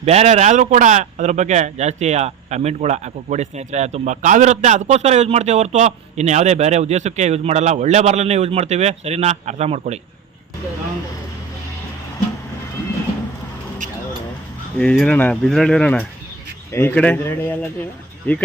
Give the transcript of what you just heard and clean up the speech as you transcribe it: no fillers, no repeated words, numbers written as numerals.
ಬೇರೆ ಯಾರಾದರೂ ಕೂಡ ಅದ್ರ ಬಗ್ಗೆ ಜಾಸ್ತಿ ಕಮೆಂಟ್ಗಳು ಹಾಕೋಕ್ಬೇಡಿ ಸ್ನೇಹಿತರೆ. ತುಂಬ ಕಾವಿರುತ್ತೆ, ಅದಕ್ಕೋಸ್ಕರ ಯೂಸ್ ಮಾಡ್ತೀವಿ ಹೊರತು ಇನ್ನು ಯಾವುದೇ ಬೇರೆ ಉದ್ದೇಶಕ್ಕೆ ಯೂಸ್ ಮಾಡಲ್ಲ. ಒಳ್ಳೆ ಬಾರ್ಲನ್ನೇ ಯೂಸ್ ಮಾಡ್ತೀವಿ, ಸರಿನಾ? ಅರ್ಥ ಮಾಡ್ಕೊಳ್ಳಿ. ಇರೋಣ ಬಿದ್ರಳ್ಳಿ ಇರೋಣ ಈ ಕಡೆ. ಈ.